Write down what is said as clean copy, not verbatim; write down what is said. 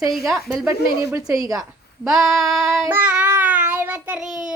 ചെയ്യുക, bell button enable ചെയ്യുക. By. By.